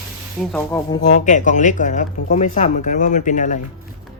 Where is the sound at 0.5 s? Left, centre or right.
Centre.